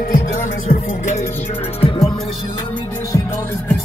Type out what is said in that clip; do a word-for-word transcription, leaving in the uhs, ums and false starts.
Diamonds, her fugazi. One minute she love me, then she don't. This bitch.